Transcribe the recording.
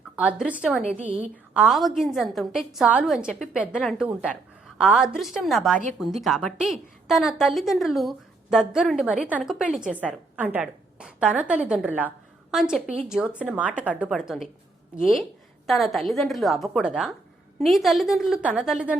అదృష్టం అనేది ఆవగింజంతుంటే చాలు అని చెప్పి పెద్దలు అంటూ ఉంటారు. ఆ అదృష్టం నా భార్యకు ఉంది కాబట్టి తన తల్లిదండ్రులు దగ్గరుండి మరీ తనకు పెళ్లి చేశారు అంటాడు. తన తల్లిదండ్రులా అని చెప్పి జ్యోత్స్న మాటకు అడ్డుపడుతుంది. ఏ, తన తల్లిదండ్రులు అవ్వకూడదా? నీ తల్లిదండ్రులు తన తల్లిదండ్రులు.